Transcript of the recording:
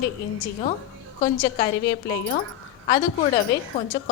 இஞ்சியும் கொஞ்சம் கறிவேப்பிலையும் அது கூடவே கொஞ்சம்.